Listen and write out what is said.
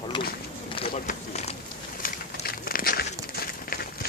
발로 개발.